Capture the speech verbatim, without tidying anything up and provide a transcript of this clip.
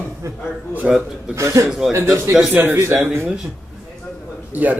But the question is, like, does, And then does she understand English? Yeah.